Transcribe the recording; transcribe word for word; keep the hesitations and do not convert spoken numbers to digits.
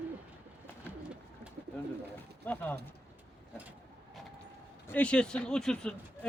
Döndür baba. Bak abi. Eş etsin, uçursun.